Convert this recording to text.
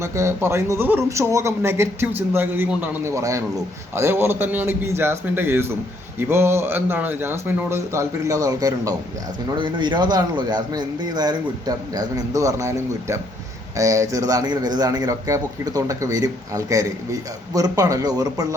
എന്നൊക്കെ പറയുന്നത് വെറും ശോകം, നെഗറ്റീവ് ചിന്താഗതി കൊണ്ടാണെന്നേ പറയാനുള്ളൂ. അതേപോലെ തന്നെയാണ് ഇപ്പോൾ ഈ ജാസ്മിന്റെ കേസും. ഇപ്പോൾ എന്താണ്, ജാസ്മിനോട് താല്പര്യമില്ലാത്ത ആൾക്കാരുണ്ടാവും. ജാസ്മിനോട് പിന്നെ വിരോധമാണല്ലോ. ജാസ്മിൻ എന്ത് ചെയ്താലും കുറ്റം, ജാസ്മിൻ എന്ത് പറഞ്ഞാലും കുറ്റം, ചെറുതാണെങ്കിലും വലുതാണെങ്കിലും ഒക്കെ പൊക്കിയെടുത്തോണ്ടൊക്കെ വരും ആൾക്കാർ. വെറുപ്പാണല്ലോ, വെറുപ്പുള്ള.